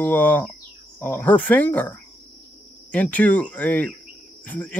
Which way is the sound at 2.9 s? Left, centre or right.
Centre.